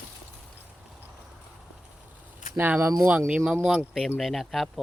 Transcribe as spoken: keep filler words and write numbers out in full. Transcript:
หน้ามะม่วงนี้มะม่วงเต็มเลยนะครับ